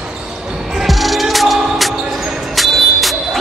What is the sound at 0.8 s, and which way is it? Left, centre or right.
Music, centre.